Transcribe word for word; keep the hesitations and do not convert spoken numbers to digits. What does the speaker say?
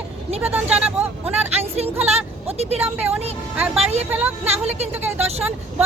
নিবেদন জানাবো, ওনার আইন শৃঙ্খলা অতি বিলম্বে উনি বাড়িয়ে ফেলুক, না হলে কিন্তু এই দর্শন।